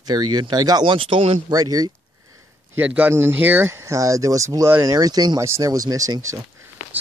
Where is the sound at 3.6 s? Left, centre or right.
Right.